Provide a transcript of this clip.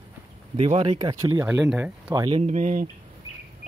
दीवार एक actually island है, तो आइलैंड में।